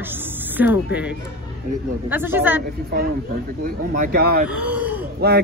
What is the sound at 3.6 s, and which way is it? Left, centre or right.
Speech, right.